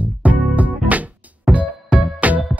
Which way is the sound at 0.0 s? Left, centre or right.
Right.